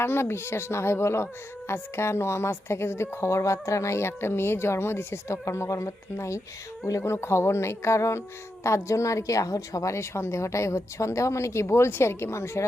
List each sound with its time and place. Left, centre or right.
0.0 s a woman's voice: left